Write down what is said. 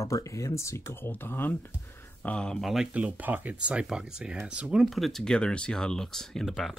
Rubber ends so you can hold on. I like the little pockets, side pockets it has. So we're going to put it together and see how it looks in the bathroom.